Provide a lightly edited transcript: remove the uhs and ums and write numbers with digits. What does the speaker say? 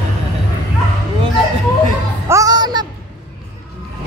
Oo, alam.